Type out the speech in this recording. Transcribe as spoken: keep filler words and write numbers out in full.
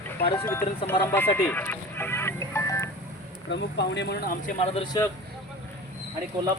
पारितोषिक वितरण समारंभासाठी प्रमुख पाहुणे म्हणून आमचे मार्गदर्शक आणि कोल्हापूर.